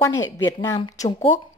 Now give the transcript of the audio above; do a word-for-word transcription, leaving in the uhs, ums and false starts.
Quan hệ Việt Nam-Trung Quốc.